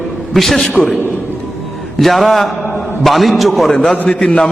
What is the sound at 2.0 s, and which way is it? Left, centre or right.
A man's voice, centre.